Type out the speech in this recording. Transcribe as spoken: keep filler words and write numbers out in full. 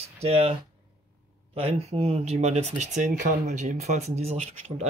Der da hinten, die man jetzt nicht sehen kann, weil ich ebenfalls in diese Richtung stand.